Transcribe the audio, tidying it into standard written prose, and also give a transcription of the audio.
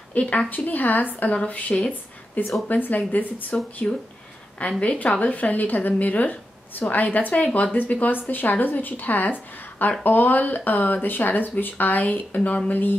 It actually has a lot of shades. This opens like this. It's so cute and very travel friendly. It has a mirror. So that's why I got this, because the shadows which it has are all the shadows which I normally